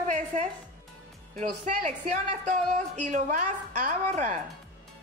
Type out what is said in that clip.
Veces. Los seleccionas todos y lo vas a borrar.